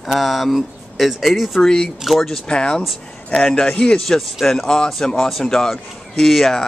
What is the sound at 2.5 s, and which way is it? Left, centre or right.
Speech, centre.